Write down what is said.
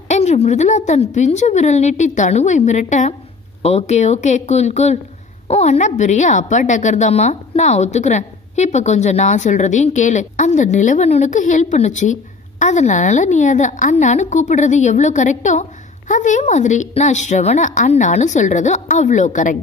என்று மிருதுளா தன் பிஞ்சு விரல் நீட்டி தனுவை மிரட்ட, okay okay cool cool, உன் அண்ணா பெரிய அப்பா டக்கர் தாமா, நான் ஒத்துக்கிறேன். இப்ப கொஞ்சம் நான் சொல்றதையும் கேளு. அந்த நிலவன் உனக்கு ஹெல்ப் பண்ணுச்சு, அதனால நீ அதை அண்ணான்னு கூப்பிடுறது எவ்வளோ கரெக்டோ அதே மாதிரி நான் ஸ்ரவண அண்ணான்னு சொல்றதும் அவ்வளோ கரெக்ட்.